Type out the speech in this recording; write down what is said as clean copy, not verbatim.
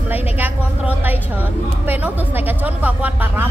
លេងនៃការគ្រប់គ្រងទៅច្រើនពេលនោះទស្សនិកជនក៏គាត់បារម្ភ។